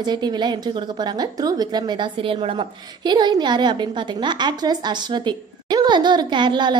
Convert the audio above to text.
விஜய் டிவில என்ட்ரி கொடுக்க போறாங்க த்ரூ விக்ரம் வேதா சீரியல் மூலமா. ஹீரோயின் யாரு அப்படின்னு பாத்தீங்கன்னா ஆக்ட்ரஸ் அஸ்வதி. இவங்க வந்து ஒரு கேரளால